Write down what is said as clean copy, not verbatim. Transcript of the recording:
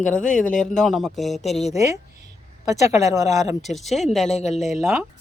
இதிலிருந்தும் நமக்கு தெரியுது. பச்சை கலர் வர ஆரம்பிச்சிருச்சு இந்த இலைகள்ல எல்லாம்.